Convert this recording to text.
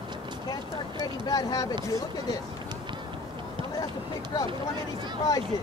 Can't start creating bad habits here. Look at this. Somebody has to pick her up. We don't want any surprises.